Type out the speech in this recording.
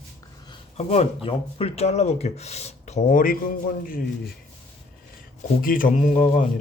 한번 옆을 잘라 볼게요. 덜 익은 건지 고기 전문가가 아니라.